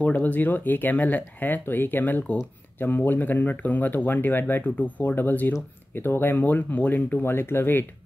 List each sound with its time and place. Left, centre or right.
0.0 s speech: left